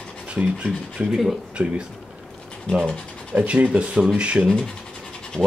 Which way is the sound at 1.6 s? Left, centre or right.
Right.